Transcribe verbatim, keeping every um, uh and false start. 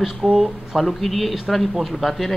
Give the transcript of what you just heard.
इसको फॉलो कीजिए, इस तरह की पोस्ट लगाते रहिए।